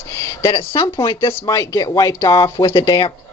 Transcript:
That at some point this might get wiped off with a damp